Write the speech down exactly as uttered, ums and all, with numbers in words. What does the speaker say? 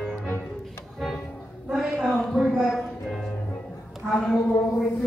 Let me um, bring back, I don't know we're all the way through.